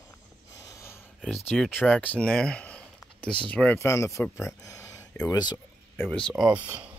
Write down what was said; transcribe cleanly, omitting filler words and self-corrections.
There's deer tracks in there. This is where I found the footprint. It was off.